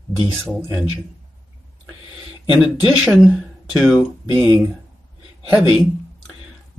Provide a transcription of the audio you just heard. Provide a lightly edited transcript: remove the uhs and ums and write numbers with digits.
diesel engine. In addition to being heavy,